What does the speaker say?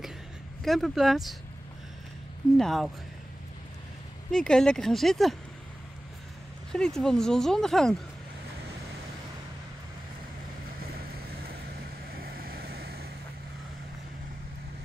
Camperplaats. Nou, hier kan je lekker gaan zitten. Genieten van de zonsondergang.